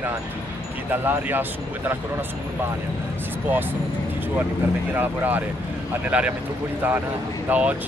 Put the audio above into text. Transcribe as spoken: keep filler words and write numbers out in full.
Che dall'area sub, dalla corona suburbana si spostano tutti i giorni per venire a lavorare nell'area metropolitana, da oggi.